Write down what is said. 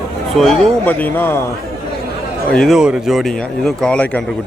So இதுவும் பார்த்தீங்கன்னா இது ஒரு ஜோடிங்க. இதுவும் காளை கன்றுக்குட்டி.